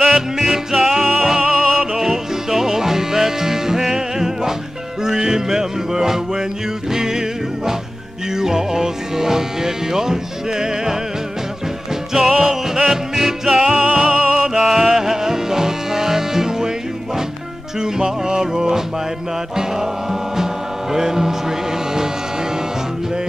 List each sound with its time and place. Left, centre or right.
0.4 s music: centre
12.1 s music: centre
17.7 s music: right
20.9 s speech: centre